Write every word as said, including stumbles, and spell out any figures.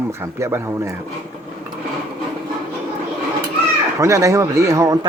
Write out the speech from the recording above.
มะขามเปี๊ยะบ้านเฮาเนี่ยครับ เขาเนี่ยได้ให้มาแบบนี้เขา